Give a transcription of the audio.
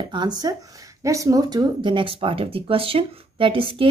Answer. Let's move to the next part of the question, that is k.